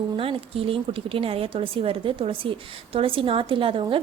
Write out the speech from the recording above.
தூவுனா எனக்கு கீழேயும் குட்டி குட்டியாக நிறைய துளசி வருது. துளசி நாற்று இல்லாதவங்க.